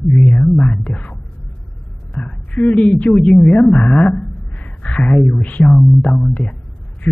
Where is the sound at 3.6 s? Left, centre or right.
Centre.